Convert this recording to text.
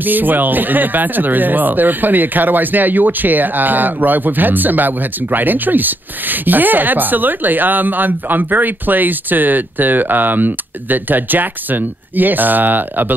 Swell in The Bachelor as well. There are plenty of cutaways. Now, your chair, Rove, we've had some great entries. Yeah, so absolutely. I'm very pleased that Jackson. Yes. I